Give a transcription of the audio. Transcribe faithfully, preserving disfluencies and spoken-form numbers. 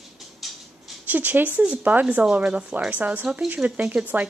She chases bugs all over the floor, so I was hoping she would think it's like